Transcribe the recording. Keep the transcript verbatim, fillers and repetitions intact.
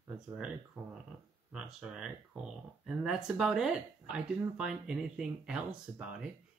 That's very cool. That's very cool. And that's about it. I didn't find anything else about it.